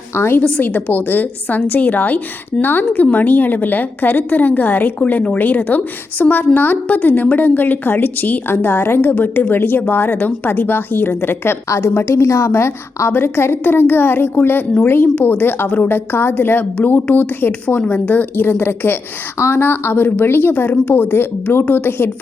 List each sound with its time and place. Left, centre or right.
0.1 s a woman's voice: left
0.4 s a woman's voice: left